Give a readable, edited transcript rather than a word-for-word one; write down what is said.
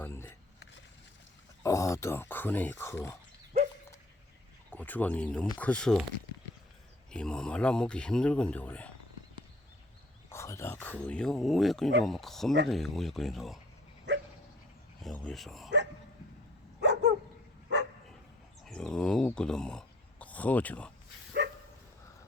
안돼. 아따 크네 커. 고추가 니 너무 커서 이 뭐 말라 먹기 힘들건데 그래. 크다 커. 여 위에 끈이도 뭐 큽니다. 여 위에 끈이도 여기서 여 거도 뭐 커 지금.